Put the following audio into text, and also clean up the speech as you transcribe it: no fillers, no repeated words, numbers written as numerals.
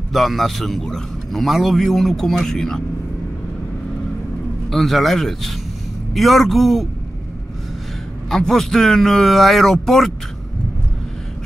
Doamna singură, nu m-a lovit unul cu mașina. Înțelegeți? Iorgu, am fost în aeroport.